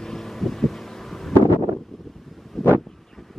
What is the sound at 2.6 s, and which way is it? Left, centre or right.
Vehicle, centre.